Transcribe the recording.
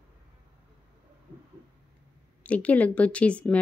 देखिए लगभग चीज़।